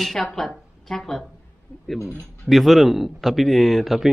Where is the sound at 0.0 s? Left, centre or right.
Centre.